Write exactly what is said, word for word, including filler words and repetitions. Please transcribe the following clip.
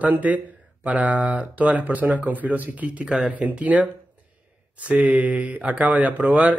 Para todas las personas con fibrosis quística de Argentina. Se acaba de aprobar.